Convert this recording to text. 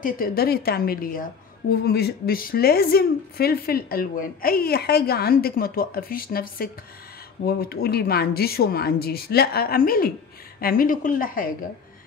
تقدري تعمليها، ومش لازم فلفل ألوان، اي حاجة عندك، ما توقفيش نفسك وتقولي ما عنديش وما عنديش، لا اعملي كل حاجة.